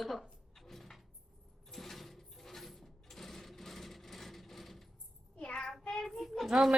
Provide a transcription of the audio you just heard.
No.